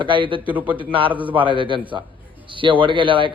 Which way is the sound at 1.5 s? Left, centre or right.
Centre.